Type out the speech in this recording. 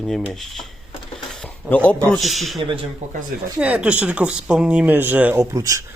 Nie mieści. No oprócz Chyba wszystkich nie będziemy pokazywać. Nie, to jeszcze tylko wspomnimy, że oprócz